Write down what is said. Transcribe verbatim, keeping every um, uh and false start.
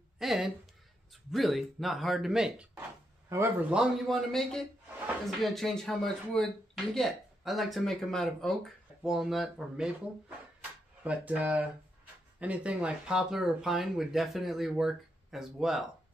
And it's really not hard to make. However long you want to make it is gonna change how much wood you get. I like to make them out of oak, walnut, or maple, but uh, anything like poplar or pine would definitely work as well.